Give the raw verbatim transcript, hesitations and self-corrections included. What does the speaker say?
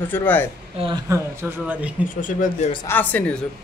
শ্বশুর ভাই? শ্বশুর বাড়ি। শ্বশুর বাড়ি বিয়ে করছে। আছে নি?